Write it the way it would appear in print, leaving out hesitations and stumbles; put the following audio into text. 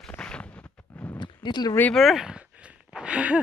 Little river.